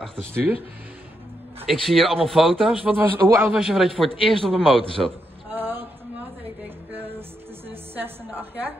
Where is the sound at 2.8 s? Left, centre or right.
Right.